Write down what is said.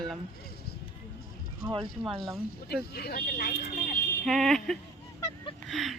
Halt মারলাম। হ্যাঁ।